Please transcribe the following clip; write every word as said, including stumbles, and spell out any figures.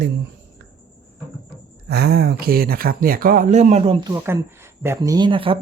หนึ่ง อ่าโอเคนะครับเนี่ยก็เริ่มมารวมตัวกันแบบนี้นะครับ